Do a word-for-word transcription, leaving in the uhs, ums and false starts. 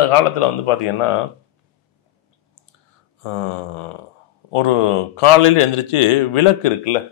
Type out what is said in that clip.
காலத்தில் வந்து பார்த்திங்கன்னா ஒரு காலையில் எழுந்திரிச்சு விளக்கு இருக்குல்ல.